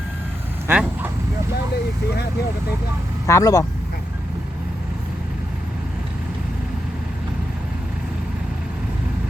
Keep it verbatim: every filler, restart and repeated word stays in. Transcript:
ฮะ เกือบแล้วเลยอีกสี่ห้าเที่ยวก็เต็มแล้ว ถามแล้วบอก